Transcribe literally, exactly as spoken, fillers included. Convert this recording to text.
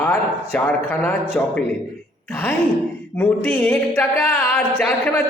আর চারখানা চকলেট। তাই? মোটে এক টাকা আর চারখানা।